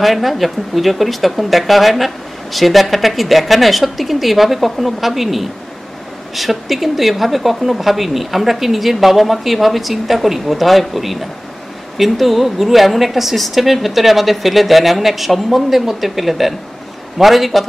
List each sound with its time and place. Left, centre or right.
0.0 s speech: centre